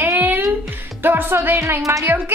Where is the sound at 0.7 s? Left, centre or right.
Right.